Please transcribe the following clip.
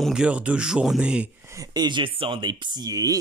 Longueur de journée. Et je sens des pieds.